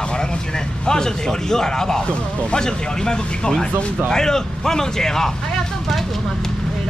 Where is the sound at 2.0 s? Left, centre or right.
Left.